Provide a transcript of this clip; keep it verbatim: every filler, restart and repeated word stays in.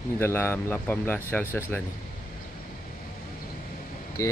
Ni dalam lapan belas Celsius lah ni.